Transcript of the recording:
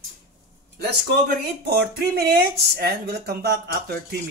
Let's cover it for 3 minutes and we'll come back after 3 minutes.